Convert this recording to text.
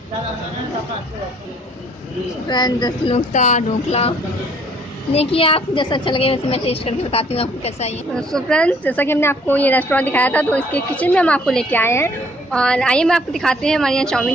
Friends, जैसे लोकता ढोकला देखिए, आपको जैसा अच्छा लगे वैसे मैं टेस्ट करके बताती हूँ आपको कैसा है। सो फ्रेंड्स, जैसा कि हमने आपको ये रेस्टोरेंट दिखाया था तो इसके किचन में हम आपको लेके आए हैं और आइए मैं आपको दिखाते हैं हमारे यहाँ चाउमीन।